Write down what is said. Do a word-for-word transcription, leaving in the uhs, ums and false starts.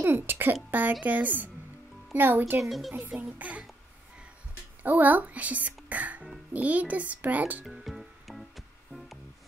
Didn't cook burgers. No, we didn't, I think. Oh well, I just need the spread.